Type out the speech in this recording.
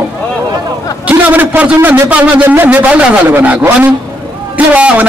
किनभने प्रचण्ड नेपालमा जन्मे, नेपाल राजाले बनाएको, अनि त्यो।